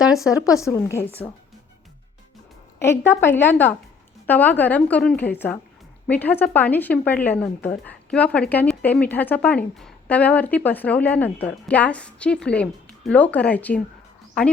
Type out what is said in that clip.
तळसर पसरून घ्यायचं. एकदा पहिल्यांदा तवा गरम करून घ्यायचा. मिठाचं पाणी शिंपडल्यानंतर किंवा फडक्याने ते मिठाचं पाणी तव्यावरती पसरवल्यानंतर गॅसची फ्लेम लो करायची आणि.